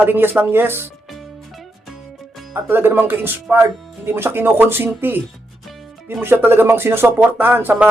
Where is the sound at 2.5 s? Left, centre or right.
Right.